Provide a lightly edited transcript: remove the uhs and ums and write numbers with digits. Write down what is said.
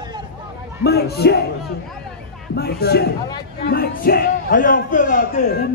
Mic check. Mic check. Mic check. How y'all feel out there?